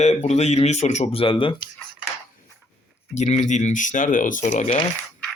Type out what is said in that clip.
Burada 20. soru çok güzeldi. 20 değilmiş. Nerede o soru aga?